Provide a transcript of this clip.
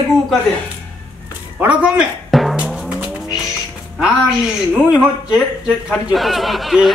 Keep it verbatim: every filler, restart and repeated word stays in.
ᱟᱹᱜᱩ ᱠᱟᱫᱮᱭᱟ ᱚᱰᱚᱠᱚᱜ ᱢᱮ। ᱦᱟᱱᱤ ᱱᱩᱭ ᱦᱚᱸ ᱪᱮᱫ ᱪᱮᱫ ᱠᱷᱟᱹᱞᱤ ᱡᱚᱛᱚ ᱥᱚᱢᱚᱭ ᱪᱮᱫ।